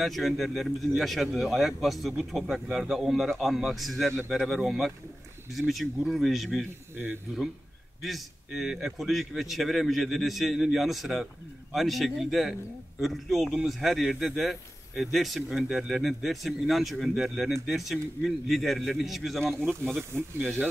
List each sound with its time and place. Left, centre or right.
0.0 s speech: centre
8.0 s speech: centre
20.2 s speech: right